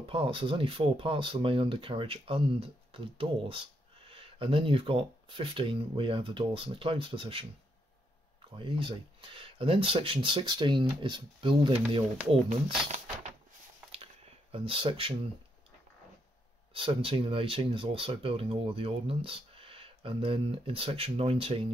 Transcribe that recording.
Parts. There's only 4 parts of the main undercarriage and the doors. And then you've got 15 where you have the doors in the closed position. Quite easy. And then section 16 is building the ordnance. And section 17 and 18 is also building all of the ordnance. And then in section 19